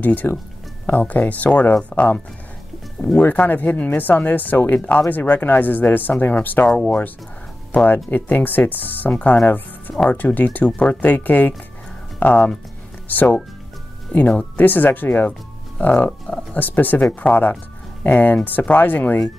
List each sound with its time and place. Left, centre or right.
0.0 s speech: left
3.3 s speech: left
7.7 s speech: left
16.5 s speech: left